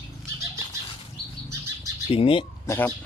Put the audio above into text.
กิ่งนี้นะครับ